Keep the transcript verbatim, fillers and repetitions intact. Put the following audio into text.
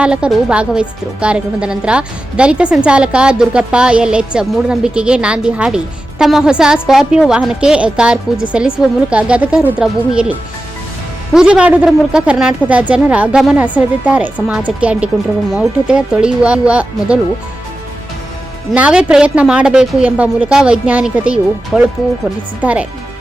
ಸಂಚಾಲಕರು ಭಾಗವಹಿಸಿದರು. ಕಾರ್ಯಕ್ರಮದ ನಂತರ ದಲಿತ ಸಂಚಾಲಕ ದುರ್ಗಪ್ಪ ಎಲ್ಎಚ್ ಮೂಢನಂಬಿಕೆಗೆ ನಾಂದಿ ಹಾಡಿ ತಮ್ಮ ಹೊಸ ಸ್ಕಾರ್ಪಿಯೋ ವಾಹನಕ್ಕೆ ಕಾರ್ ಪೂಜೆ ಸಲ್ಲಿಸುವ ಮೂಲಕ ಗದಗ ರುದ್ರ ಭೂಮಿಯಲ್ಲಿ ಪೂಜೆ ಮಾಡುವುದರ ಮೂಲಕ ಕರ್ನಾಟಕದ ಜನರ ಗಮನ ಸೆಳೆದಿದ್ದಾರೆ. ಸಮಾಜಕ್ಕೆ ಅಂಟಿಕೊಂಡಿರುವ ಮೌಢ್ಯತೆ ತೊಳೆಯುವ ಮೊದಲು ನಾವೇ ಪ್ರಯತ್ನ ಮಾಡಬೇಕು ಎಂಬ ಮೂಲಕ ವೈಜ್ಞಾನಿಕತೆಯು ಹೊಳಪು ಹೊರಡಿಸಿದ್ದಾರೆ.